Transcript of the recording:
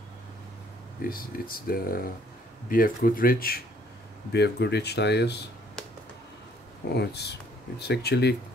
It's the BFGoodrich tires. Oh, it's actually